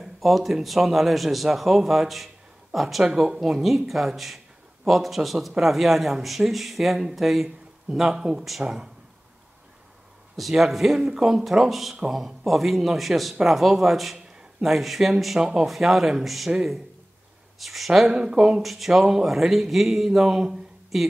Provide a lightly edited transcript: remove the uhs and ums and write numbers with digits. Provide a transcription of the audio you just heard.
O tym, co należy zachować, a czego unikać podczas odprawiania mszy świętej, naucza. Z jak wielką troską powinno się sprawować najświętszą ofiarę mszy, z wszelką czcią religijną i